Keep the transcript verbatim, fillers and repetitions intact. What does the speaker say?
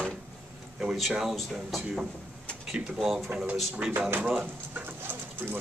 And we challenged them to keep the ball in front of us, rebound and run. That's pretty much.